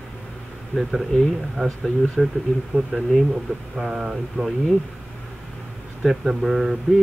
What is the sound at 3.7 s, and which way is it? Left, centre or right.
Speech, centre.